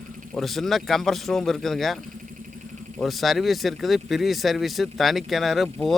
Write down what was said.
ஒரு சின்ன compress room இருக்குதுங்க. ஒரு சர்வீஸ் இருக்குது, பெரிய சர்வீஸு, தனி கிணறு, போர்.